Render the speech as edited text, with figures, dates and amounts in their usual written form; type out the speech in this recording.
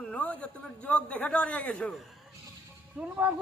যে তুমি যোগ দেখে ডরিয়ে গেছো। শুনবো।